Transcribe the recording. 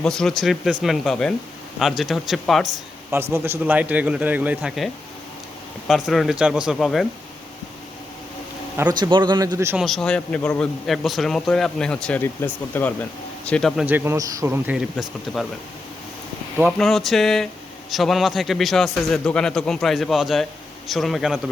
বছর হচ্ছে রিপ্লেসমেন্ট পাবেন। আর যেটা হচ্ছে পার্টস, পার্টস বলতে শুধু লাইট, রেগুলেটর এগুলোই থাকে। পার্টসের ওয়ারেন্টি 4 বছর পাবেন। আর হচ্ছে বড় ধরনের যদি সমস্যা হয়, আপনি বড় বড় 1 বছরের মতো আপনি হচ্ছে রিপ্লেস করতে পারবেন। সেটা আপনি যে কোনো শোরুম থেকে রিপ্লেস করতে পারবেন। তো আপনার হচ্ছে সবার মাথায় একটা বিষয় আছে যে দোকানে এত কম প্রাইসে পাওয়া যায়, শোরুমে কেন এত?